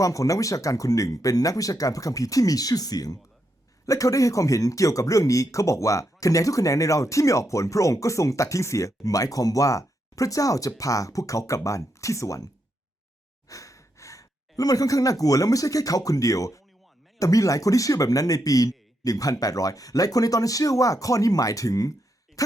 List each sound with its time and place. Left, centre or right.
0.0 s speech: left
13.5 s speech: left
22.4 s a sound: left